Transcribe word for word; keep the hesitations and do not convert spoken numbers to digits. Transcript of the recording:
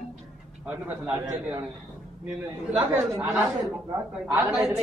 ஒன்றும் பிரச்சனை இல்லை, அடிச்சே தீரவனுங்க. லாக் ஆயிருக்கும். ஆனா, லாக் ஆயிருக்கும். அதெல்லாம் இதுல.